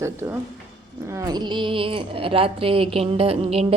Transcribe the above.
ಇಲ್ಲಿ ರಾತ್ರಿ ಗೆಂಡ.